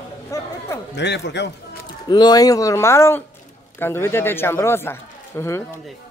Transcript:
Me vine, ¿por qué vos? Nos informaron que anduviste de chambrosa. ¿Dónde?